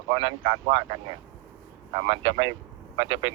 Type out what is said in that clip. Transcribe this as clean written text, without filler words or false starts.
เพราะฉะนั้นการว่ากันเนี่ย มันจะเป็น